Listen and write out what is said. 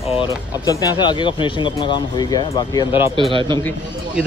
और अब चलते हैं यहाँ से आगे का फिनिशिंग अपना काम हो ही गया है। बाकी अंदर आपको दिखा देता हूँ कि इधर।